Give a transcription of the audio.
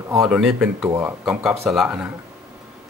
อ ตั๋วนี้เป๋นตั๋วกำกับสระนะ